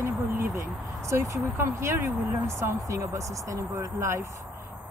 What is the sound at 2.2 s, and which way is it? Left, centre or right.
Speech, right.